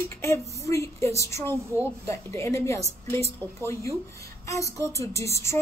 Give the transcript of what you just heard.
Every stronghold that the enemy has placed upon you, ask God to destroy.